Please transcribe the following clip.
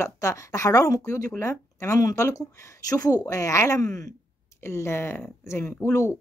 لا، تحرروا من القيود دي كلها، تمام، وانطلقوا، شوفوا عالم زي ما بيقولوا.